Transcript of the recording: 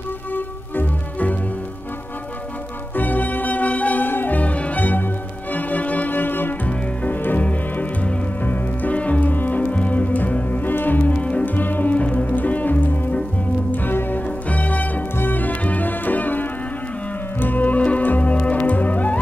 (no speech)